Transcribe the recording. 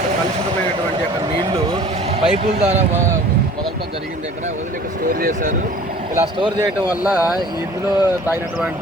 కలుషితమైనటువంటి యొక్క నీళ్లు పైపుల ద్వారా వదలటం జరిగింది. ఇక్కడ వదిలి ఇక్కడ స్టోర్ చేశారు. ఇలా స్టోర్ చేయటం వల్ల ఇందులో తాగినటువంటి.